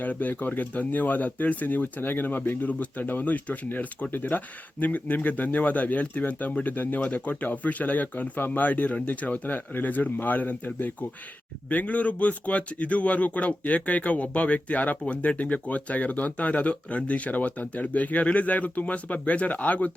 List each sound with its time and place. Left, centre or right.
0.0 s speech: left
11.7 s speech: left